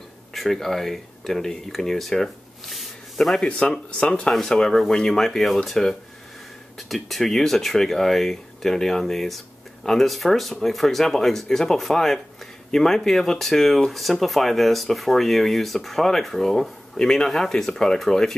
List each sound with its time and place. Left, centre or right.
0.3 s speech: centre
3.4 s speech: left